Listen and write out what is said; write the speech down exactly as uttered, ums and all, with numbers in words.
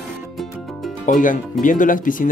Oigan, viendo las piscinas